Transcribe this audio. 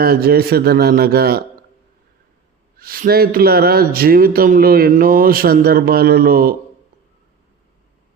చేసేదనగా, స్నేహితులారా, జీవితంలో ఎన్నో సందర్భాలలో.